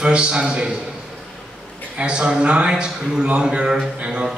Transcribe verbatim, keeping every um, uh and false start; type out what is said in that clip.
First Sunday. As our nights grew longer and our